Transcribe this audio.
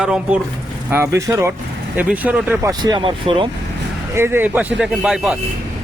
রংপুর বিশ্ব রোড, এই বিশ্ব রোডের পাশে আমার শোরুম। এই যে এই পাশে দেখেন বাইপাস।